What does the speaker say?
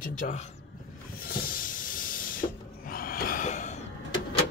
진짜.